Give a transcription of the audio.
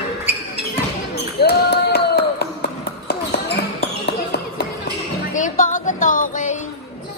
Kaya pa kagat, okay.